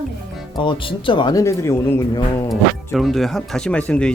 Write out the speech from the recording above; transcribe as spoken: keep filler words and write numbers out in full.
어, 진짜 많은 애들이 오는군요. 여러분들 한- 다시 말씀드리지만.